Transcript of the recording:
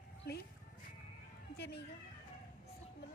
Nih, Jenny.